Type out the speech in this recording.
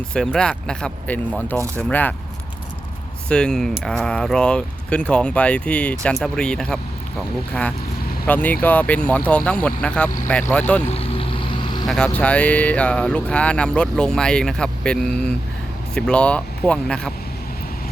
เสริมรากนะครับ เป็นหมอนทองเสริมราก ซึ่ง รอขึ้นของไปที่จันทบุรีนะครับของลูกค้ารอบนี้ก็เป็นหมอนทองทั้งหมดนะครับ 800 ต้น นะครับ ใช้ ลูกค้านำรถลงมาเองนะครับ เป็น 10 ล้อพ่วงนะครับ